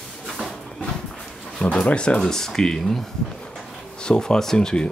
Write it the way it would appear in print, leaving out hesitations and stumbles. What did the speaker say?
Now the right side of the skin so far seems to be